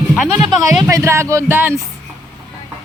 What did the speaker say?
Ano na ba ngayon? May Dragon Dance.